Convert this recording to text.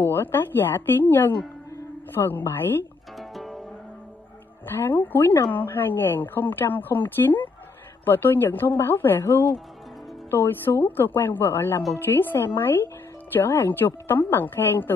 Của tác giả Tiến Nhân, phần 7. Tháng cuối năm 2009, vợ tôi nhận thông báo về hưu. Tôi xuống cơ quan vợ làm một chuyến xe máy, chở hàng chục tấm bằng khen từ.